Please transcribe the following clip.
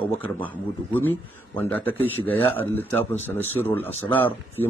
Abubakar Mahmudu Gumi, wanda ta kai shi ga ya'ar littafinsa na Sirrul Asrar fi.